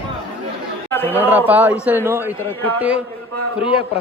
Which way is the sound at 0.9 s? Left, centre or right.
Centre.